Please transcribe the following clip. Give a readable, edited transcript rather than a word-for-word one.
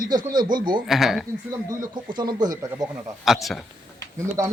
জিজ্ঞেস করলে বলবো, আমি কিনছিলাম 2,95,000 টাকা বকনাটা। আচ্ছা। কিন্তু আমি